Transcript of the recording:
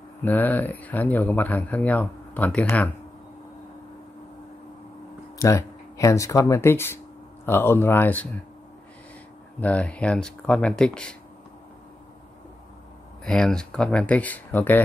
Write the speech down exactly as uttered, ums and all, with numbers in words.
Đấy, khá nhiều các mặt hàng khác nhau, toàn tiếng Hàn. Đây, Hands Cosmetics ở On Rise. Đây, Hands Cosmetics. Hands Cosmetics, ok.